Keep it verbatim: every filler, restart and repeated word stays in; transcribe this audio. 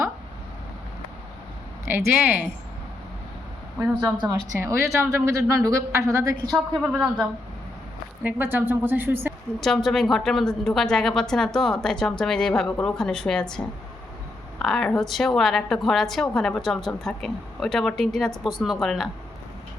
এই যে ওই যে চমচম আসছে, ওই যে চমচম কিন্তু ঢুকে আসো, তাতে সব খেয়ে ফেলবে চমচম। দেখবা চমচম কোথায় শুয়েছে। চমচম এই ঘরটার মধ্যে ঢোকার জায়গা পাচ্ছে না তো, তাই চমচমে যেভাবে করে ওখানে শুয়ে আছে। আর হচ্ছে ওর আর একটা ঘর আছে, ওখানে আবার চমচম থাকে। ওইটা আবার টিনটিন এত পছন্দ করে না।